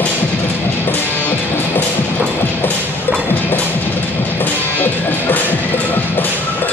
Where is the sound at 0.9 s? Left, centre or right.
Left.